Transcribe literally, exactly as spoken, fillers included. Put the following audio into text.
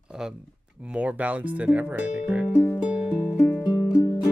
Um, more balanced than ever, I think, right?